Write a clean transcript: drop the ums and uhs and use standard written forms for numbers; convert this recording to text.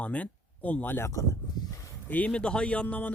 Tamamen onunla alakalı. Eğimi daha iyi anlamanız